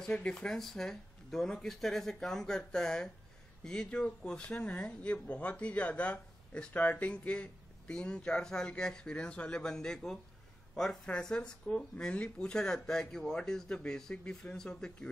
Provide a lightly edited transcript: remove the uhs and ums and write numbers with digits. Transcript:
से डिफरेंस है, दोनों किस तरह से काम करता है। ये जो क्वेश्चन है ये बहुत ही ज़्यादा स्टार्टिंग के 3-4 साल के एक्सपीरियंस वाले बंदे को और फ्रेशर्स को मेनली पूछा जाता है कि what is the basic difference of the.